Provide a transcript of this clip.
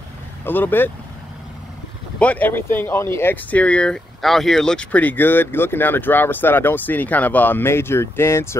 a little bit. But everything on the exterior out here looks pretty good. Looking down the driver's side, I don't see any kind of major dents.